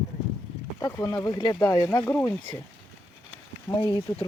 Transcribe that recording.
Так вона виглядає на ґрунті. Ми її тут.